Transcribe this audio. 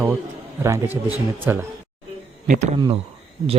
आहोत रांगेच्या दिशेने. चला मित्रांनो.